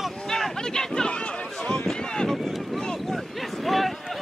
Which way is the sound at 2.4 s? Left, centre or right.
Centre.